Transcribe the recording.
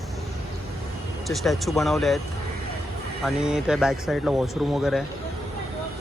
चे स्टॅच्यू बनवले आहेत आणि त्या बॅक साईडला वॉशरूम वगैरे आहे.